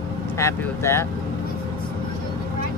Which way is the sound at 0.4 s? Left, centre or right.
Centre.